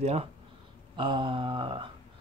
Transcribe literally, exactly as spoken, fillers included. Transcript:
Uh,